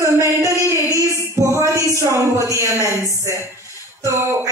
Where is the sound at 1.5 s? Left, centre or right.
Right.